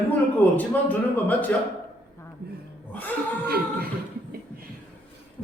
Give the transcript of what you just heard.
먹을 거 없지만 주는 거 맞죠?